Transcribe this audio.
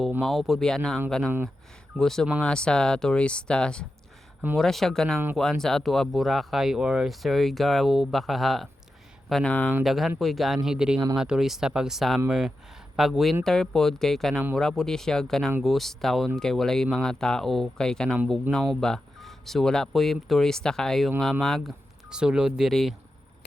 Mao pod biya na ang kanang gusto mga sa turista. Mura siya kanang kuan sa ato Boracay or Siargao baka ha. Kanang daghan po'y gaanhi diri nga mga turista pag summer. Pag winter pod kay kanang mura pod siya kanang ghost town kay walay mga tao kay kanang bugnaw ba. So wala po'y turista kaayo nga mag sulod diri.